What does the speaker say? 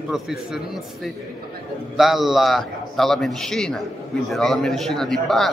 Professionisti dalla medicina, quindi dalla medicina di base.